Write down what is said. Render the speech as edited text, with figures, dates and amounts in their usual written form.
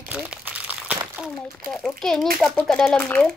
Okay. Oh my God. Okay, ni apa kat dalam dia.